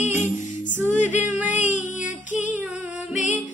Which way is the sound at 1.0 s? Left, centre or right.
Right.